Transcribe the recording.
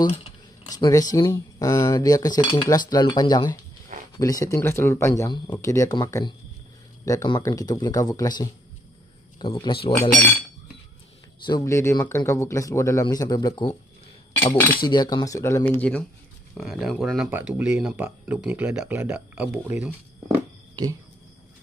Spring racing ni dia akan setting clutch terlalu panjang eh. Bila setting clutch terlalu panjang, okey, dia akan makan. Dia akan makan kita punya cover clutch ni. Cover clutch luar dalam. So bila dia makan cover clutch luar dalam ni sampai berlekuk, habuk besi dia akan masuk dalam enjin tu. Dan korang nampak tu, boleh nampak dia punya keladak-keladak habuk dia tu. Okey.